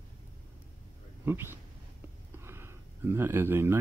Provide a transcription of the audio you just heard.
Oops. And that is a